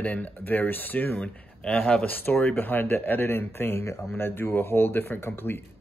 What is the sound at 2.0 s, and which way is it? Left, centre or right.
Speech, left.